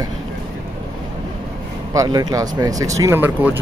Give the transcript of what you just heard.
Parlour class में 16 number coach.